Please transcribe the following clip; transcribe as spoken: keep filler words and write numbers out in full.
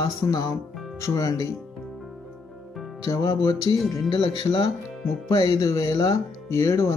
రాస్తున్నాం చూడండి. జవాబు వచ్చి రెండు లక్షల ముప్పై ఐదు వేల ఏడు.